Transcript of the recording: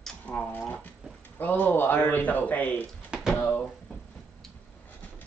Aw. Oh, I already know. Fake. No.